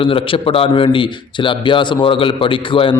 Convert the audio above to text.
നിന്ന് രക്ഷപ്പെടാൻ വേണ്ടി ചില അഭ്യാസമുറകൾ പഠിക്കുക.